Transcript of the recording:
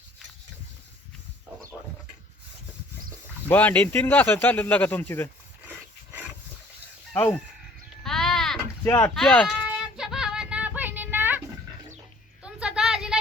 भांडीन तीन घासा चालत का तुमची तर? औ. हा. चहा चहा. हाय, आमच्या भावांना बहिणींना तुमचा दाजीला.